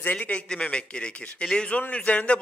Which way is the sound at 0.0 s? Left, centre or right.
Left.